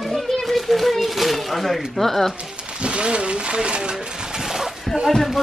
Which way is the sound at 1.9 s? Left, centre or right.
Centre.